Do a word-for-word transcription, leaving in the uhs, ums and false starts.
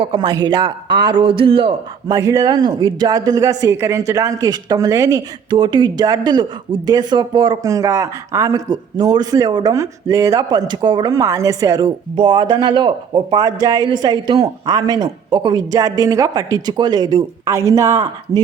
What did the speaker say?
ఒక మహిళ. ఆ రోజుల్లో మహిళలను విద్యార్థులుగా స్వీకరించడానికి ఇష్టం లేని తోటి విద్యార్థులు ఉద్దేశపూర్వకంగా ఆమెకు నోట్సులు ఇవ్వడం లేదా పంచుకోవడం మానేశారు. బోధనలో ఉపాధ్యాయులు సైతం ఆమెను ఒక విద్యార్థినిగా పట్టించుకోలేదు. అయినా.